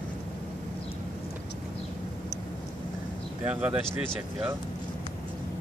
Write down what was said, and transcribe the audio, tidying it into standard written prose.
Ben kardeşliği çek ya.